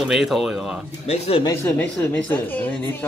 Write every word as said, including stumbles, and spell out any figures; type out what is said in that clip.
眉头，懂吗？没事没事没事没事，你。